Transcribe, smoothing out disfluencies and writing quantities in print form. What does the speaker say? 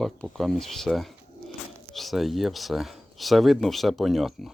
Так, поки все є, все видно, все понятно.